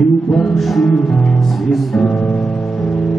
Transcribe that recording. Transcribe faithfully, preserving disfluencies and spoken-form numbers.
Упавшую звезду.